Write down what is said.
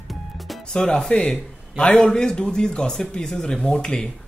So Rafay, I always do these gossip pieces remotely.